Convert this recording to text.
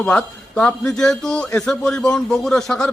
ধন্যবাদ। তো আপনি যেহেতু এসএ পরিবহন বগুড়া শাখার